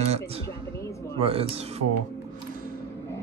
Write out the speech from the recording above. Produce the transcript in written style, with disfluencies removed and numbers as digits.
It, but it's for.